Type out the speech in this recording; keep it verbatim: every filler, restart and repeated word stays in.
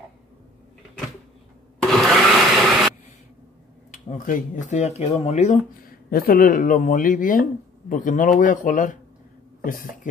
Ok, este ya quedó molido. Esto lo, lo molí bien porque no lo voy a colar. Que, que